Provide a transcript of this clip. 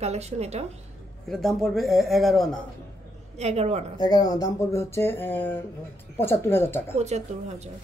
Collection এটা। এটার দাম পড়বে 11 আনা। 11 আনা। 11 আনা দাম পড়বে হচ্ছে 75,000 টাকা। 75,000।